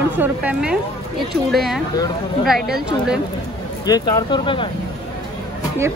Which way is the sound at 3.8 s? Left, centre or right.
Centre.